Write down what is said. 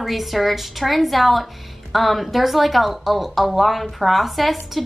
Research. Turns out there's like a long process to